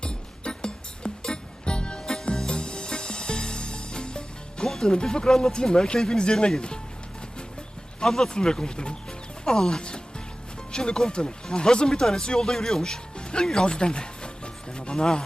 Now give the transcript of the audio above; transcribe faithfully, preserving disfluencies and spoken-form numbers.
Komutanım bir fıkra anlatayım ben, keyfiniz yerine gelir. Anlatsın be komutanım. Anlat. Şimdi komutanım, Laz'ın bir tanesi yolda yürüyormuş. Laz deme. Laz deme bana.